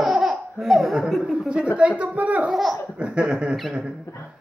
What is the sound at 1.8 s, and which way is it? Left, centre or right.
Speech, right.